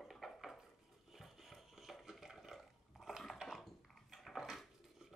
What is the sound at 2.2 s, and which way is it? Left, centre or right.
Water, centre.